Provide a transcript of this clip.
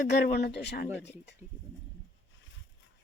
घर बनवतो शांत. बरं, ठीक ठीक आहे, बनव.